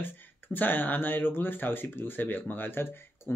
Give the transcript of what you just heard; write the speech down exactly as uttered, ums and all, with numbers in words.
თუმცა ანაერობულებს თავისი პლუსები აქვს, მაგალითად.